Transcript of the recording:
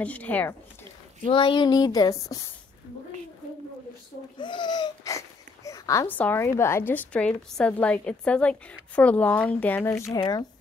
Hair. Zuna, you need this. I'm sorry, but I just straight up said, like, it says, like, for long damaged hair.